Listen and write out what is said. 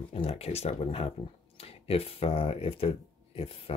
In that case, that wouldn't happen. If